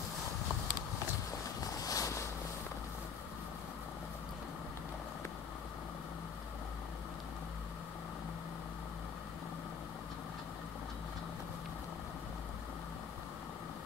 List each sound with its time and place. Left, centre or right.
1.8 s boat: left